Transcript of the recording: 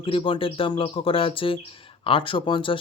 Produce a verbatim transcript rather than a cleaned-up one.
Free বন্ডের দাম লক্ষ্য করা আছে আটশো পঞ্চাশ।